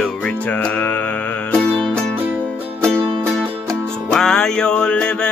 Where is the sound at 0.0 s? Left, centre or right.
Centre.